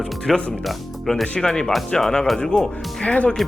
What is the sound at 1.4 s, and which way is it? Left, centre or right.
Speech, centre.